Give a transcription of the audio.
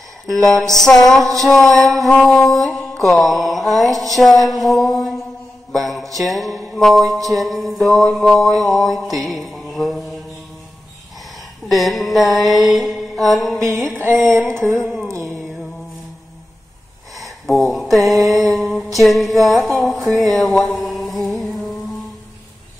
Làm sao cho em vui, còn ai cho em vui, bằng trên môi trên đôi môi ôi tuyệt vời. Đêm nay anh biết em thương nhiều, buồn tên trên gác khuya quạnh hiu.